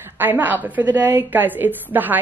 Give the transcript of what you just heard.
I have my outfit for the day. Guys, it's the high.